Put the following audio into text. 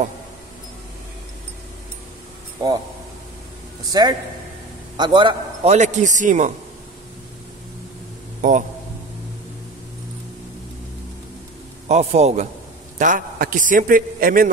Ó. Tá certo? Agora, olha aqui em cima, ó. Ó a folga, tá? Aqui sempre é menor.